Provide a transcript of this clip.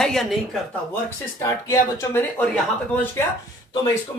या नहीं करता। वर्क से स्टार्ट किया है बच्चों मैंने और यहां पे पहुंच गया, तो मैं इसको।